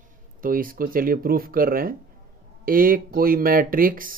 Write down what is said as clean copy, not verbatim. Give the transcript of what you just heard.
तो इसको चलिए प्रूफ कर रहे हैं। ए कोई मैट्रिक्स।